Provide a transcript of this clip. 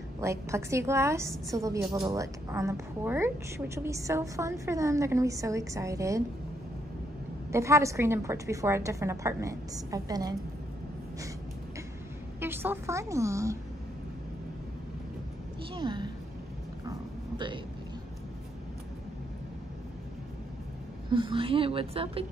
like plexiglass, so they'll be able to look on the porch, which will be so fun for them. They're gonna be so excited. They've had a screened-in porch before at different apartments I've been in. You're so funny. Yeah. Oh, baby. What's up with